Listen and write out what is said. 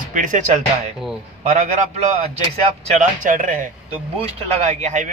Speed से चलता है। और अगर आप जैसे आप चढ़ान चढ़ रहे हैं तो बूस्ट लगा के हाईवे।